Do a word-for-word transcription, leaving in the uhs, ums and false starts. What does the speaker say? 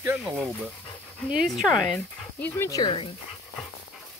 Getting a little bit. He's trying. He's maturing.